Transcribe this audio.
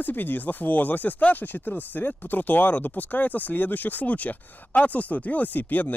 Велосипедистов в возрасте старше 14 лет по тротуару допускается в следующих случаях. Отсутствует велосипедная